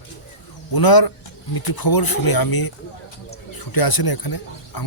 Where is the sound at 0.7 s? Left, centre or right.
Left.